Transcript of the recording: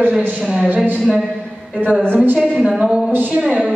Женщины. Женщины — это замечательно, но мужчины.